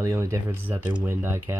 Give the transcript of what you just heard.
The only difference is that they're wind die cast.